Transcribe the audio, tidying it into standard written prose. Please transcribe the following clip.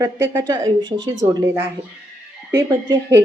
प्रत्येकाच्या आयुष्याशी जोडलेला आहे, ते म्हणजे.